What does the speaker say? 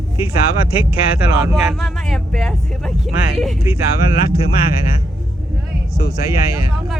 พี่สาวก็ take care ตลอดเหมือนกัน มาแอบแปะซื้อมากิน ไม่ พี่สาวก็รักเธอมากเลยนะ สู่สายใยอะ น้องก็